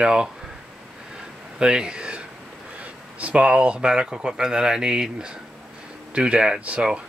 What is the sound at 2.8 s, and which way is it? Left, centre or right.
Speech, right.